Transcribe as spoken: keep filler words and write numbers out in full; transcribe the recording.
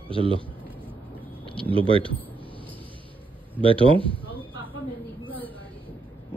अच्छा लो लो, बैठो बैठो।